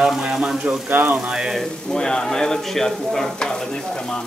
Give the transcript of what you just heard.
Moja manželka, ona je moja najlepšia kuchárka, ale dneska mám.